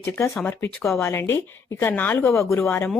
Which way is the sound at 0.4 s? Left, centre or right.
Left.